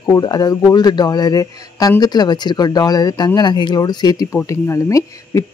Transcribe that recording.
அதாவது gold dollar, தங்கத்தில் வச்சிருக்க டாலரு, தங்க நகைகளோடு சேர்த்து போட்டிங்கனாலுமே.